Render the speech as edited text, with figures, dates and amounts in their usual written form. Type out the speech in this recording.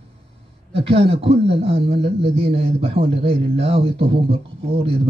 لكان كل الآن من الذين يذبحون لغير الله ويطوفون بالقبور.